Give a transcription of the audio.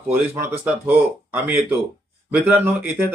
Police म्हणत असतात, हो, आम्ही येतो. मित्रांनो, इथे.